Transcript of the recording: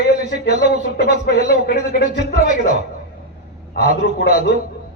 ಕೈಯಲ್ಲಿ ಸಿಕ್ಕಿ ಎಲ್ಲವೂ ಸುಟ್ಟ ಭಸ್ಮ, ಎಲ್ಲವೂ ಕಡಿದು ಕಡಿದು ಚಿತ್ರವಾಗಿದಾವ. ಆದ್ರೂ ಕೂಡ ಅದು.